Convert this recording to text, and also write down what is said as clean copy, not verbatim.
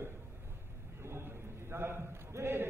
Le ultime entità. Viene.